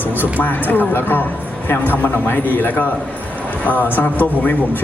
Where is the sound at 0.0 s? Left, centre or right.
Left.